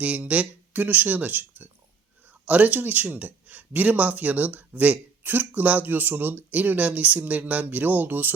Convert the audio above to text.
Gün ışığına çıktı. Aracın içinde biri mafyanın ve Türk Gladyosu'nun en önemli isimlerinden biri olduğu.